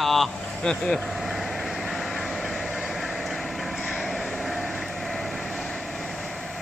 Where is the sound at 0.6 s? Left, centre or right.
Centre.